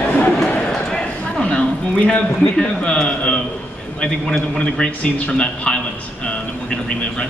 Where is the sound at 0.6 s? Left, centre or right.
Centre.